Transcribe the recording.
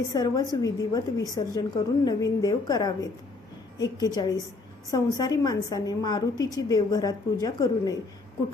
सर्वच विधिवत विसर्जन करून नवीन देव करावेत. 41. संसारी माणसाने मारुतीची देवघरात पूजा करू नये.